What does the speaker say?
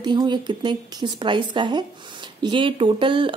हूँ ये कितने किस प्राइस का है। ये टोटल।